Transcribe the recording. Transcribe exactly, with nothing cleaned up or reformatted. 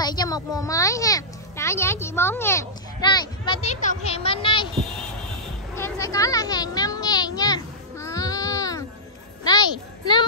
Bị cho một mùa mới ha. Đó, giá chỉ bốn ngàn. Rồi, và tiếp tục hàng bên đây em sẽ có là hàng năm ngàn nha. À, đây năm.